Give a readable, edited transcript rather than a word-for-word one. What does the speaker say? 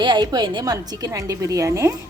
అయిపోయింది మన చికెన్ హండీ బిర్యానీ.